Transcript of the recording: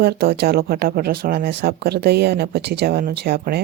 તો ચાલો ફટાફટ રસોડાને સાફ કરી દઈએ અને પછી જવાનું છે આપણે.